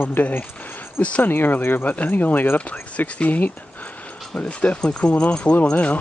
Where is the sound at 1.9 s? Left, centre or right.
Left.